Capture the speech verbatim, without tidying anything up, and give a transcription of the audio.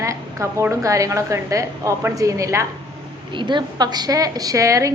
കബോർഡും കാര്യങ്ങളൊക്കെ ഉണ്ട്, ഓപ്പൺ ചെയ്യുന്നില്ല ഇത്. പക്ഷേ ഷെയറിങ്.